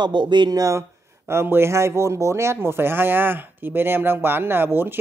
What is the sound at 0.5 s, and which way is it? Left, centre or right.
Speech, right.